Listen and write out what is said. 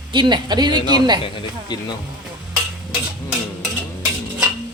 กินเนี่ย กะทิได้กินเนี่ย แกงให้ได้กินเนาะ